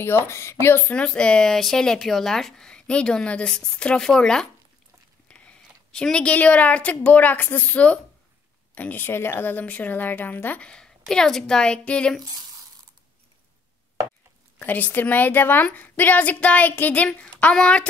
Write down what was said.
Biliyorsunuz şeyle yapıyorlar. Neydi onun adı? Straforla. Şimdi geliyor artık borakslı su. Önce şöyle alalım şuralardan da. Birazcık daha ekleyelim. Karıştırmaya devam. Birazcık daha ekledim. Ama artık